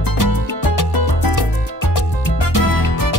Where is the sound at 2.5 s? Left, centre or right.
Left.